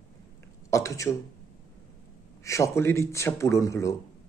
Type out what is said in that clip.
অথচ সকলের ইচ্ছা পূরণ হলো।